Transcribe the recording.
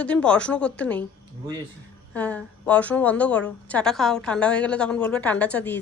দিন পড়াশোনা করতে নেই। বুঝেছি। হ্যাঁ, পড়াশোনা বন্ধ করো, চাটা খাও, ঠান্ডা হয়ে গেলে তখন বলবে ঠান্ডা চা দিয়ে।